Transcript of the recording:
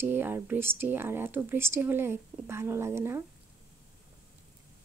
আর বৃষ্টি, আর এত বৃষ্টি হলে ভালো লাগে না।